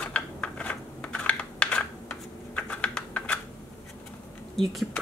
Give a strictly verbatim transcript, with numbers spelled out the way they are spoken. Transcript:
You keep